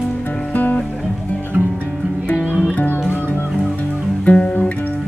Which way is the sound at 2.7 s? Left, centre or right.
Left.